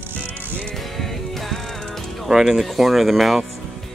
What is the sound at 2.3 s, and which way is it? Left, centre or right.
Speech, centre.